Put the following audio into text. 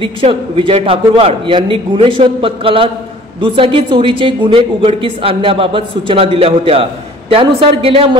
निरीक्षक विजय ठाकूरवाड यांनी गुन्हे शोध पथकाला दुचाकी चोरीचे गुन्हे उघडकीस आणण्याबाबत सूचना दिल्या होत्या. त्यानुसार गेल्या